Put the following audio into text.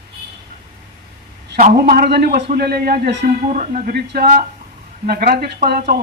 शाहू महाराजांनी वसवलेल्या या जयसिंगपूर नगरीच्या नगराध्यक्षपदाचा.